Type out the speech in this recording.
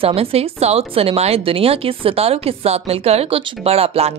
समय से साउथ सिनेमाई दुनिया के सितारों के साथ मिलकर कुछ बड़ा प्लान।